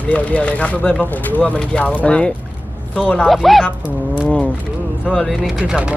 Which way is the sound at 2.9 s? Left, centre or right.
Left.